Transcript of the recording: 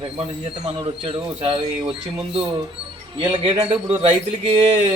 Recommendation చేస్తే మనోడు వచ్చాడు. ఒకసారి వచ్చే ముందు వీళ్ళకి ఏంటంటే ఇప్పుడు రైతులకి.